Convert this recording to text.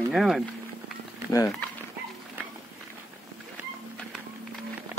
Nyaman. Nah.